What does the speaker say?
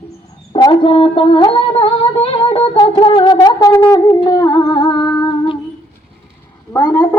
ప్రజాపాలనా వేడుక స్వాగతమన్నా మన.